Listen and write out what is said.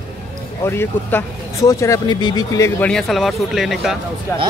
और ये कुत्ता सोच रहा है अपनी बीबी के लिए एक बढ़िया सलवार सूट लेने का।